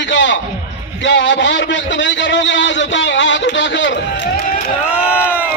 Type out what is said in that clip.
का क्या आभार व्यक्त नहीं करोगे आज हाथ उठाकर?